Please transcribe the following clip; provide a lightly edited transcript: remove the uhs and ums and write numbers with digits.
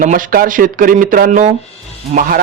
नमस्कार शेतकरी मित्रांनो.